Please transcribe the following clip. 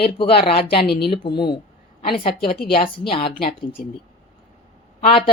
నేర్పుగా రాజ్యాన్ని నిలుపుము అని సత్యవతి వ్యాసుని ఆజ్ఞాపించింది. ఆ.